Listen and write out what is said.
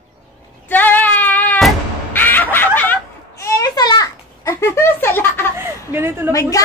Charan! Eh, sala! Sala! My Ganito na po.